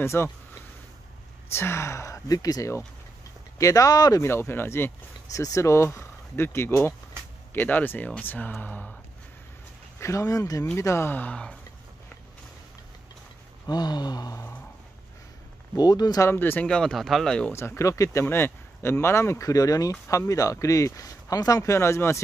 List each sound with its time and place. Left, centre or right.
0.0 s speech: left
1.5 s speech: left
4.2 s speech: left
5.3 s speech: left; by 8.9 s centre
9.9 s speech: left
10.8 s speech: left
11.1 s speech: left
13.7 s a sound: left
15.7 s a sound: left
16.2 s speech: left
16.6 s speech: centre
17.5 s speech: left
18.2 s speech: left
21.7 s speech: left